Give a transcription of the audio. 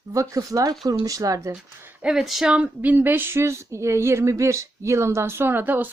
Vakıflar kurmuşlardır. Evet, Şam 1521 yılından sonra da